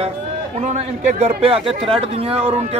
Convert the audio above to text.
उन्होंने इनके घर पे आके थ्रेट दिए हैं और उनके।